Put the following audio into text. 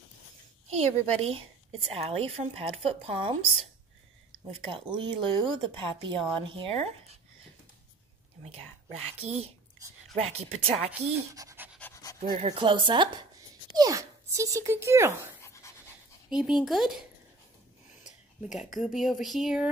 Hey everybody, it's Allie from Padfoot Palms. We've got Lilu, the Papillon here. And we got Rocky, Rocky Pataki. We're her close up. Yeah, she's a good girl. Are you being good? We got Gooby over here.